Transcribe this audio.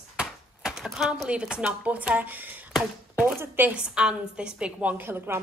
I can't believe it's not butter. I ordered this and this big 1 kilogram.